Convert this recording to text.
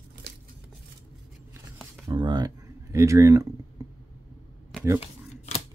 All right. Adrian. Yep.